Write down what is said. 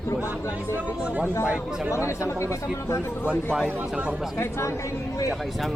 1.5, isang pang basketball, 1.5, isang pang basketball, tsaka isang